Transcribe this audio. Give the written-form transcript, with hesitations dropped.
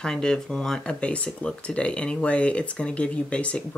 Kind of want a basic look today anyway. It's going to give you basic.